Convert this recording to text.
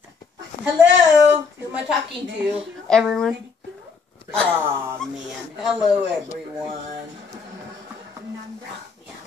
Hello. Who am I talking to? Everyone. Aw, man. Hello, everyone.